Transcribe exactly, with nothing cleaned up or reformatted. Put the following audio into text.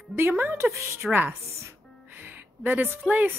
The amount of stress that is placed